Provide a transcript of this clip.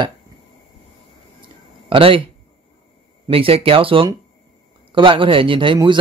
Ở đây mình sẽ kéo xuống, các bạn có thể nhìn thấy múi.